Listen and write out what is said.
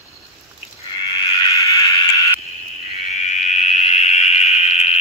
(no speech)